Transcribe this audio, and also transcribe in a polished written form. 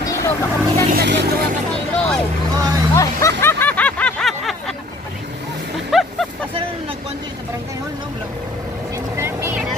Kilo, makapilan ka niya 2 ka kilo. Asa na nagkuhan sa barangay hall, no? Center.